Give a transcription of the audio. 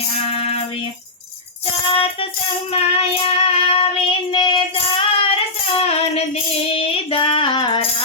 આવે. સત્સંગમાં આવીને દર્શન દીધા.